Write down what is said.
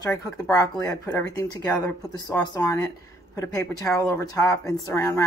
After I cook the broccoli, I put everything together, put the sauce on it, put a paper towel over top, and saran wrap.